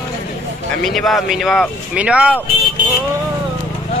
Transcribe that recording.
Mini bao, mini bao, mini bao.